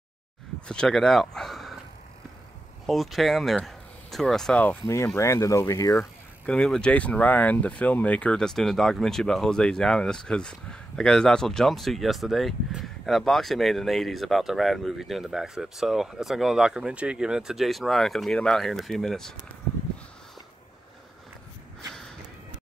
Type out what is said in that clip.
So check it out. Whole Chandler to ourselves, me and Brandon over here. Gonna meet with Jason Ryan, the filmmaker that's doing a documentary about Jose Llanes, because I got his actual jumpsuit yesterday and a box he made in the 80s about the Rad movie doing the backflip. So that's not going to documentary, giving it to Jason Ryan. Gonna meet him out here in a few minutes.